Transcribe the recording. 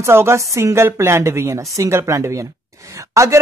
सा होगा? Single plan division है, single plan division. अगर